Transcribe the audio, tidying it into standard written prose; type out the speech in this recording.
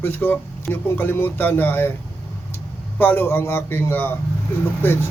Page ko. Huwag niyo pong kalimutan na follow ang aking Facebook page.